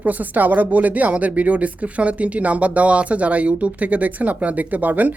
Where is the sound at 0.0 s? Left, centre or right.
Right.